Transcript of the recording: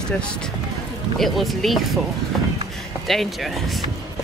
Just, it was lethal, dangerous.